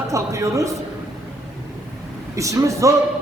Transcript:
Kalkıyoruz. İşimiz zor.